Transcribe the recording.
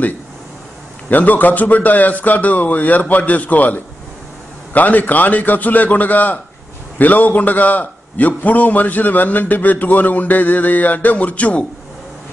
ఎంతో ఖర్చు పెట్టి ఆ ఎస్కాట్ ఏర్పాటు చేసుకోవాలి. కానీ ఖర్చు లేకుండా పిలవకుండా ఎప్పుడూ మనిషిని వెన్నంటి పెట్టుకొని ఉండేది ఏది అంటే మృత్యువు.